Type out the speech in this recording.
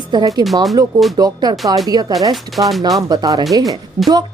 तरह के मामलों को doctor cardiac arrest का नाम बता रहे हैं। डॉक्टर।